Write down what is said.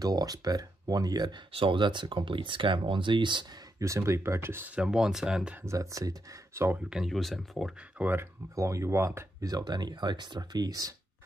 per 1 year. So that's a complete scam. On these, you simply purchase them once and that's it. So you can use them for however long you want without any extra fees.